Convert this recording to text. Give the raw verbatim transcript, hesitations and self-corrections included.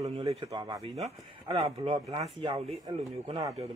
လိုမျိုးလေးဖြစ်သွားပါပြီနော်။အဲ့ဒါဘလောဘလာစီယာကိုလေအဲ့လိုမျိုးခုနကပြော။